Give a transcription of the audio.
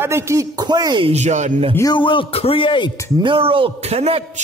Equation. You will create neural connections.